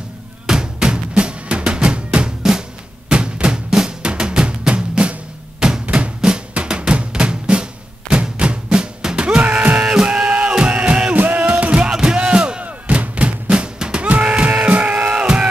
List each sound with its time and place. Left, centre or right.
0.5 s music: centre
3.1 s drum: centre
9.8 s music: centre
11.1 s music: right
11.6 s music: centre